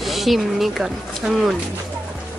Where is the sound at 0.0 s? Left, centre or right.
Centre.